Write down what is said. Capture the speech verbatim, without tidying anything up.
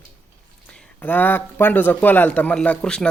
आता पांडूचा कॉल आला होता, म्हणला कृष्णा.